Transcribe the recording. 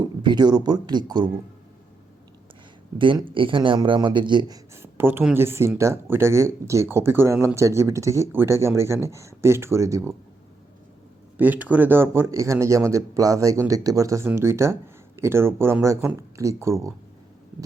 ভিডিওর উপর ক্লিক করব। দেন এখানে আমরা আমাদের যে প্রথম যে সিনটা, ওইটাকে যে কপি করে আনলাম চ্যাটজিপিটি থেকে, ওইটাকে আমরা এখানে পেস্ট করে দিব। পেস্ট করে দেওয়ার পর এখানে যে আমাদের প্লাস আইকন দেখতে পারতেছেন দুইটা, এটার উপর আমরা এখন ক্লিক করব।